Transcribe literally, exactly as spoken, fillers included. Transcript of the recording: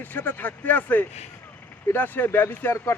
সাথে থাকতে আছে, এটা সে ব্যভিচার।